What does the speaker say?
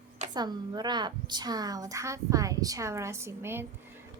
สำหรับชาวธาตุไฟ ชาวราศีเมษ